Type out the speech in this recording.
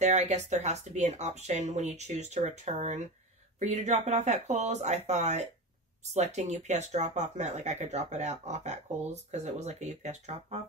I guess there has to be an option when you choose to return for you to drop it off at Kohl's. I thought selecting UPS drop off meant like I could drop it off at Kohl's because it was like a UPS drop off.